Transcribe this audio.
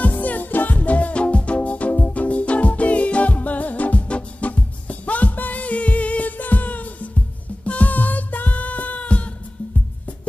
Se tranen. Van die.